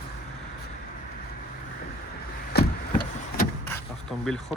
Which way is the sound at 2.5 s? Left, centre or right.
Left.